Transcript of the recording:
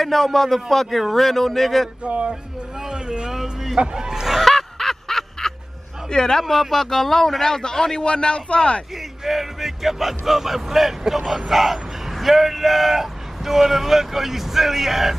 Ain't no motherfucking rental, nigga. Yeah, that motherfucker alone, and that was the only one outside. King, man, kept my son, my flesh, come on top. You're not doing a look on you silly ass.